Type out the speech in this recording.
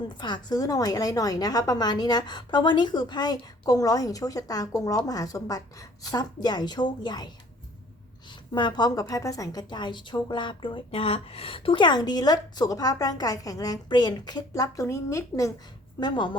ฝากซื้อหน่อยอะไรหน่อยนะคะ ประมาณนี้นะ เพราะว่านี่คือไพ่กงล้อแห่งโชคชะตากงล้อมหาสมบัติทรัพย์ใหญ่โชคใหญ่ มาพร้อมกับไพ่พระสังกระจายโชคลาภด้วยนะคะ ทุกอย่างดีเลิศสุขภาพร่างกายแข็งแรงเปลี่ยนเคล็ดลับตรงนี้นิดนึงแม่หมอ